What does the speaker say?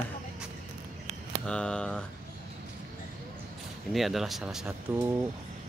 Ini adalah salah satu.